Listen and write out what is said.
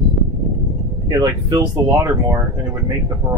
It like fills the water more, and it would make the piranha.